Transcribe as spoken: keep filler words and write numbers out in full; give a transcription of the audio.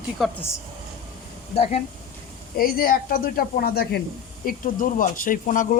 কি করতেছি। দেখেন, এই যে একটা দুইটা পোনা দেখেন একটু দুর্বল, সেই পোনাগুলো।